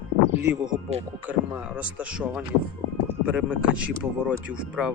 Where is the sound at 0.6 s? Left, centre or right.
Right.